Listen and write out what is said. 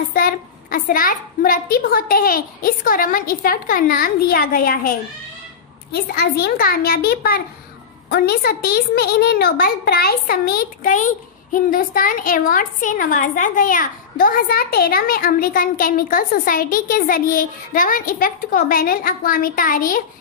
असरात मुरत्तब होते हैं। इसको रमन इफेक्ट का नाम दिया गया है। इस अजीम कामयाबी पर 1930 में इन्हें नोबेल प्राइज समेत कई हिंदुस्तान अवार्ड से नवाजा गया। 2013 में American chemical society के जरिए रमन इफेक्ट को बैनुल अक़वामी तारीख।